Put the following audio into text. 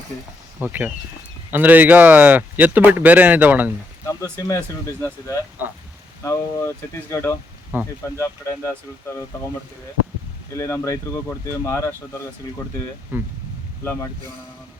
Okay, ಅಂದರೆ ಈಗ ಎತ್ತು ಬಿಟ್ಟು ಬೇರೆ ಏನಿದಾವಣ್ಣ ನಿಮ್ಮ? ನಮ್ದು ಸೀಮೆ ಹಸುಗಳ ಬಿಸ್ನೆಸ್ ಇದೆ. ನಾವು ಛತ್ತೀಸ್ಗಢ, ಈ ಪಂಜಾಬ್ ಕಡೆಯಿಂದ ಹಸುಗಳು ತಗೊಂಬರ್ತೀವಿ. ಇಲ್ಲಿ ನಮ್ಮ ರೈತರಿಗೂ ಕೊಡ್ತೀವಿ, ಮಹಾರಾಷ್ಟ್ರದವ್ರಿಗೆ ಹಸುಗಳು ಕೊಡ್ತೀವಿ. ಎಲ್ಲ ಮಾಡ್ತೀವಿ ಅಣ್ಣ ನಾವು.